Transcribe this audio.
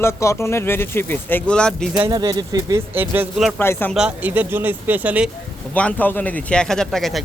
কটনের ready three piece, এগুলা designer ready three piece. এই ড্রেসগুলোর প্রাইস আমরা ঈদের জন্য স্পেশালি 1000-এ দিচ্ছি, 1000 টাকায় থাকবে।